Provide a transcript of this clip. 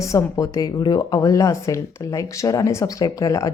संपवते. व्हिडिओ आवडला असेल तर लाईक, शेअर आणि सबस्क्राईब करायला.